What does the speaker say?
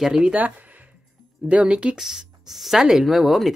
Aquí arribita de Omnikix sale el nuevo Omnitrix.